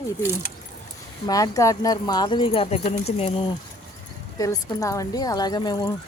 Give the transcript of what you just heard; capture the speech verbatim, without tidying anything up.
ఇది mad gardener Madhavi గారి దగ్గర నుంచి మేము తెలుసుకున్నామండి. అలాగే మేము.